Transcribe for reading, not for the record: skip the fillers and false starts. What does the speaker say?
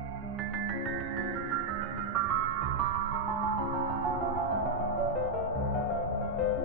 (no speech)